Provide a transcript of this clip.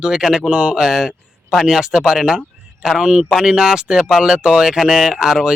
এখানে কোনো পানি আসতে পারে না, কারণ পানি না আসতে পারলে তো এখানে আর ওই।